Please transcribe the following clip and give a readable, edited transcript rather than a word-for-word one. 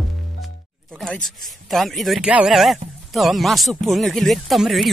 तो गाइस, तो हम इधर क्या हो रहा है, तो हम मासु पोल्ने के लिए एकदम रेडी।